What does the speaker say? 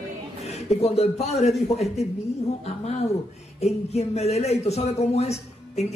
Y cuando el Padre dijo, este es mi Hijo amado, en quien me deleito, ¿sabe cómo es? En